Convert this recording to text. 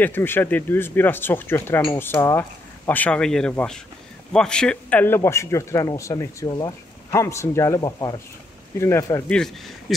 70-ə dediniz, biraz çox götürən olsa aşağı yeri var. Vapşi 50 başı götürən olsa neçə olar? Hamısını gəlib aparır. Bir nəfər bir.